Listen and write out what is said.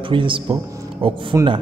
Principal okufuna.